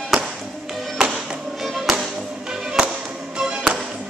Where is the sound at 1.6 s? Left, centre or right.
Centre.